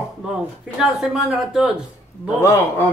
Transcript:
Bom, final de semana para todos. Tá bom?